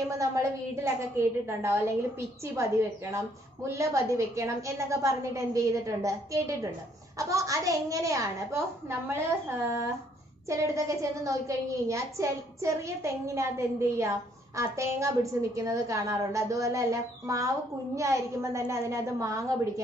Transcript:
നമ്മൾ വീട്ടിലൊക്കെ കേട്ടിട്ടുണ്ടാവും, അല്ലെങ്കിൽ പിച്ചി പതി വെക്കണം, മുല്ല പതി വെക്കണം എന്നൊക്കെ പറഞ്ഞിട്ട് എന്ത് ചെയ്തിട്ടുണ്ട്, കേട്ടിട്ടുണ്ട്. അപ്പോൾ അതെങ്ങനെയാണ്? അപ്പോൾ നമ്മൾ ചിലയിടത്തൊക്കെ ചെന്ന് നോക്കിക്കഴിഞ്ഞ് കഴിഞ്ഞാൽ ചെറിയ തെങ്ങിനകത്ത് എന്ത് ചെയ്യാം, ആ തേങ്ങ പിടിച്ച് നിൽക്കുന്നത് കാണാറുണ്ട്. അതുപോലെ അല്ല, മാവ് കുഞ്ഞായിരിക്കുമ്പം തന്നെ അതിനകത്ത് മാങ്ങ പിടിക്കാൻ.